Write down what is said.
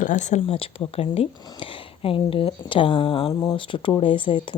అస్సలు మర్చిపోకండి. And almost 2 days అవుతుంది.